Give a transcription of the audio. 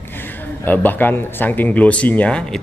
Bahkan saking glossy-nya.